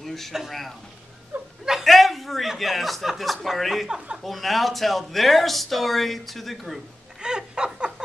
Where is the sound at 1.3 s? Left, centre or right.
Right.